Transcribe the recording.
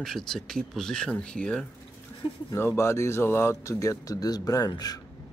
It's a key position here. Nobody is allowed to get to this branch.